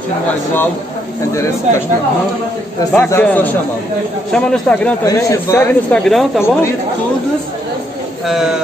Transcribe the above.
Continua igual, endereço tá aqui. Precisar, Bacana. Só chamar. Chama no Instagram também, segue no Instagram, tá bom? Cobrir todos.